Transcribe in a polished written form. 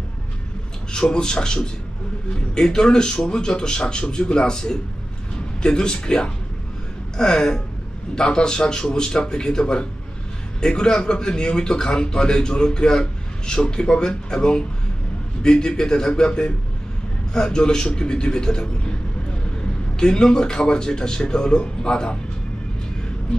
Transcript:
সবুজ শাকসবজি, এই ধরনের সবুজ যত শাকসবজিগুলো আছে, তেজস্ক্রিয়া, হ্যাঁ, ডাঁটার শাক সবুজটা আপনি খেতে পারেন। এগুলো আপনি নিয়মিত খান তাহলে যৌনক্রিয়ার শক্তি পাবেন এবং বৃদ্ধি পেতে থাকবে, আপনি যৌনশক্তি বৃদ্ধি পেতে থাকবে। 3 নম্বর খাবার যেটা, সেটা হলো বাদাম।